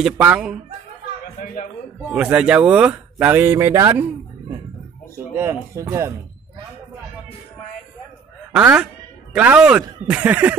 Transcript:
Jepang. Terus dari jauh, dari Medan. Sugeng, Sugeng. Hah? Ke laut.